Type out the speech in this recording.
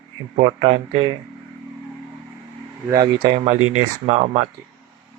Importante, lagi tayong malinis mga kamatik.